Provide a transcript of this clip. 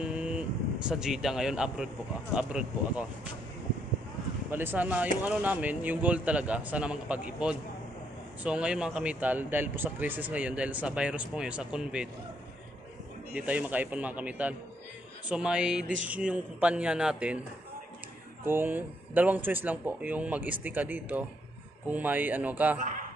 Sa Jeddah ngayon, abroad po ako. Bali sana yung ano namin, yung goal talaga, sana makapag-ipon. So ngayon mga kamital, dahil po sa crisis ngayon, dahil sa virus po ngayon, sa COVID, di tayo makaipon mga kamital. So may decision yung kumpanya natin kung dalawang choice lang po, yung mag-stay ka dito, kung may ano ka,